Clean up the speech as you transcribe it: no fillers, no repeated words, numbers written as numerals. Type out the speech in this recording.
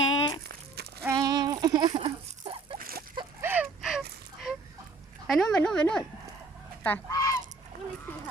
แอะ ไปนู่น ไปนู่น ไปนู่น ไป